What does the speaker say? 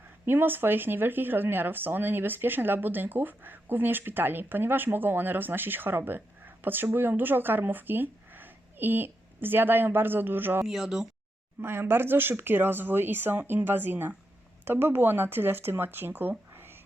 Mimo swoich niewielkich rozmiarów są one niebezpieczne dla budynków, głównie szpitali, ponieważ mogą one roznosić choroby. Potrzebują dużo karmówki i zjadają bardzo dużo miodu. Mają bardzo szybki rozwój i są inwazyjne. To by było na tyle w tym odcinku.